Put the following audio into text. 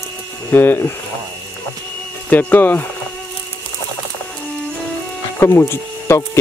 Ces koj mus tsis tau